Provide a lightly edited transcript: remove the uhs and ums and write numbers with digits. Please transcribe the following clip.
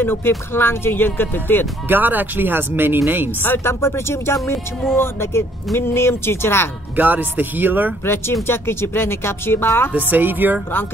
នុភាពខ្លាំងជាងយើងគិតទៅទៀត។ God actually has many names. ហើយតាមពិតព្រះជាម្ចាស់មានឈ្មោះដែលគេមាននាមជាច្រើន។ God is the healer, ព្រះជាម្ចាស់គឺជាព្រះនៃការព្យាបាល the savior, ព្រះអង្គ។